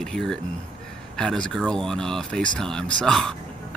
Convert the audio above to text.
Could hear it and had his girl on FaceTime. So.